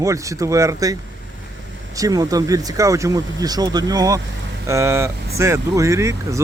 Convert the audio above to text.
Гольф 4. Чим автомобіль цікавий, чому підійшов до нього? Це другий рік з